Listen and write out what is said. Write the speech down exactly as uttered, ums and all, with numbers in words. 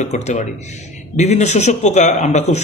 করতে পারি। বিভিন্ন শোষক পোকা আমরা খুব।